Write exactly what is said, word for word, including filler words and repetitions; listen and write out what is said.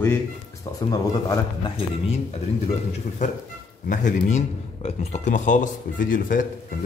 واستأصلنا الغدد على الناحية اليمين. قادرين دلوقتي نشوف الفرق، الناحية اليمين بقت مستقيمة خالص. في الفيديو اللي فات كان.